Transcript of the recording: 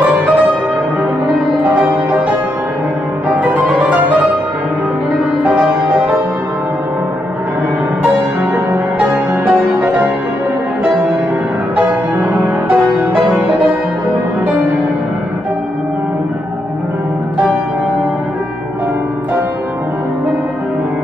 (no speech)